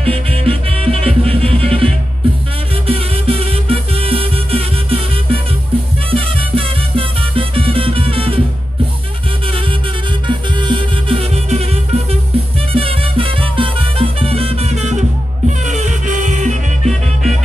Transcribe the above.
(no speech)